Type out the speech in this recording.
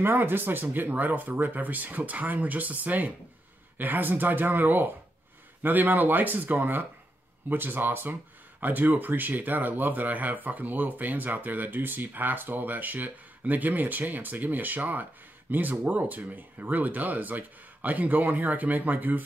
The amount of dislikes I'm getting right off the rip every single time are just the same. It hasn't died down at all. Now, the amount of likes has gone up, which is awesome. I do appreciate that. I love that I have fucking loyal fans out there that do see past all that shit, and they give me a chance. They give me a shot. It means the world to me. It really does. Like, I can go on here, I can make my goofy